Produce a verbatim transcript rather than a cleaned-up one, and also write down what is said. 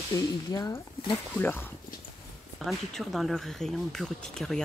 Et il y a neuf couleurs. Un petit tour dans le rayon bureautique.